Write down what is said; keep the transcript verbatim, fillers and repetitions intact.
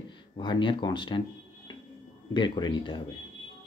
Vernier constant বের করে নিতে হবে।